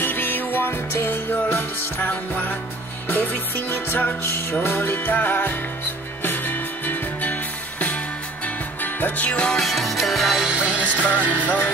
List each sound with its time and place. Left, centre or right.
0.0 s music: left
8.8 s music: left
9.6 s music: centre; by 11.7 s right